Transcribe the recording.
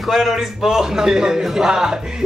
Ancora non risponde. Vai.